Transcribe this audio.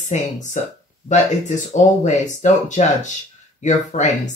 Things, but it is always, don't judge your friends.